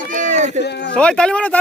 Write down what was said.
সবাই তালি মারো।